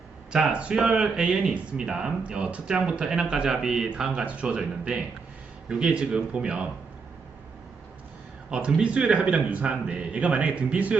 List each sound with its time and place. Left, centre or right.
0.3 s speech: centre
8.4 s speech: centre